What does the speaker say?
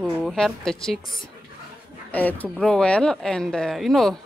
To help the chicks to grow well, and you know,